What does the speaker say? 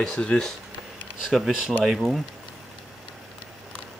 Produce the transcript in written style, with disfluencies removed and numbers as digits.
So it's got this label.